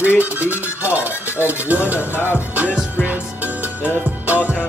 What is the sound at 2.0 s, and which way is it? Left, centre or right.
Music, left.